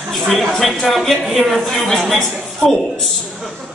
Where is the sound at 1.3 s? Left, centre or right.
Centre.